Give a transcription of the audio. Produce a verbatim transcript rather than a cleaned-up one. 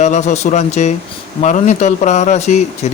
असुरांचे Maruni तलप्रहाराशी.